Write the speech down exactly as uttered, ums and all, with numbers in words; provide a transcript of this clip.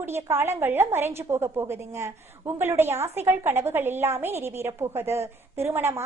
காலங்கள்ல மறைஞ்சு போக போகுதுங்க. உங்களுடைய ஆசைகள் கனவுகள் எல்லாமே நிறைவேற போகுது. திருமணம்.